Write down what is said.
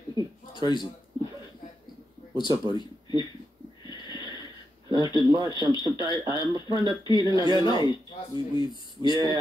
Crazy. What's up, buddy? Nothing much. I'm surprised. I'm a friend of Peter Yeah, no. We've Yeah,